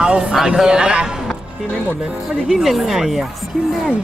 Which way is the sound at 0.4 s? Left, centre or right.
Centre.